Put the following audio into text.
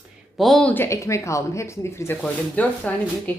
Bolca ekmek aldım. Hepsini difrize koydum. 4 tane büyük